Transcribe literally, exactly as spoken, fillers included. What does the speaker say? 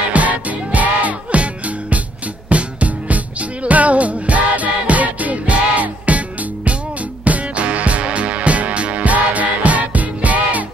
See, love, make you wanna dance and sing.